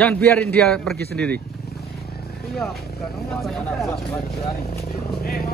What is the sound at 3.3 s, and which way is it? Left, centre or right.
Speech, centre.